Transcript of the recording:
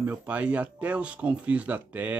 Meu Pai, e até os confins da terra.